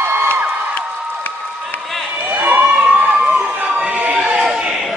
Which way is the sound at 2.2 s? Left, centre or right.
Right.